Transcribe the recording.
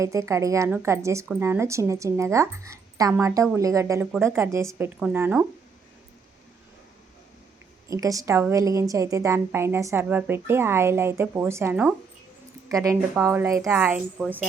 అయితే కడిగాను, కట్ చేసుకున్నాను చిన్న చిన్నగా. టమాటా ఉల్లిగడ్డలు కూడా కట్ చేసి పెట్టుకున్నాను. ఇంకా స్టవ్ వెలిగించి అయితే దానిపైన సర్వ పెట్టి ఆయిల్ అయితే పోసాను. ఇంకా 2 పావులు అయితే ఆయిల్ పోసాను.